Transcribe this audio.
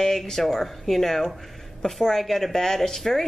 Legs or, you know, before I go to bed. It's very